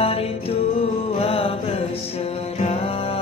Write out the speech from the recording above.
Tua besera.